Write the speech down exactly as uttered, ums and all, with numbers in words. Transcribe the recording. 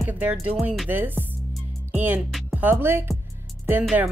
If they're doing this in public, then they're